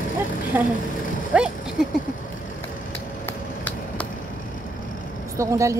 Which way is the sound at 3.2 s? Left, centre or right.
Centre.